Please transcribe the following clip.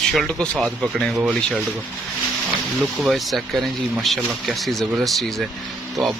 Shirt को साथ पकड़ें, वो वाली शर्ट को look wise check करें जी, माशाल्लाह कैसी ज़बरदस्त चीज़ है। तो आप।